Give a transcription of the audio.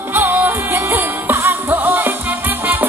โอ้ยคิดถึงบางโพ